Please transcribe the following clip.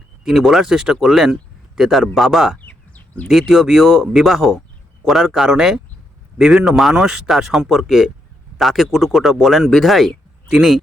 তিনি বলার চেষ্টা করলেন যে তার বাবা দ্বিতীয় বিবাহ করার কারণে বিভিন্ন মানুষ তার সম্পর্কে তাকে কটু কথা বলেন বিধায় তিনি।